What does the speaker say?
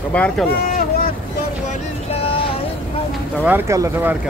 Tabaarkalla, tabaarkalla, tabaarkalla.